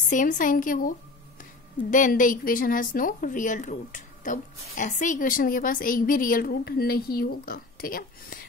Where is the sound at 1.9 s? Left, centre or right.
Left.